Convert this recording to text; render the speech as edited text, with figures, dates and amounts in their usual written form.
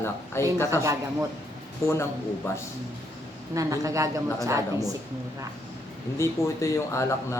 Ay Ay katas nakagagamot. Po ng ubas. Na nakagagamot sa ating Nakagagamot. sikmura. Hindi po ito yung alak na